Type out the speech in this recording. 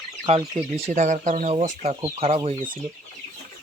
কালকে বৃষ্টি থাকার কারণে অবস্থা খুব খারাপ হয়ে গেছিল।